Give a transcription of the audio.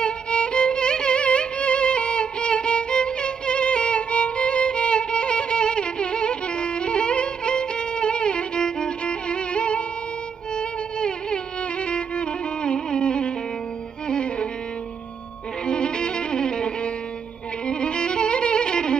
(no speech)